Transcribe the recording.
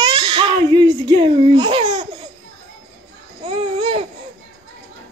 Ah, you're scary.